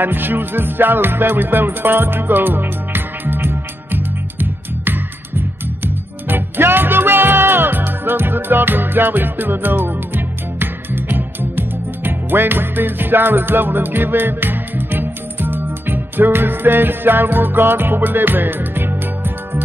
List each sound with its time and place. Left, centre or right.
0.0 s music: right